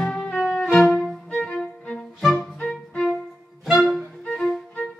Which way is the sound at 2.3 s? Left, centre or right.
Centre.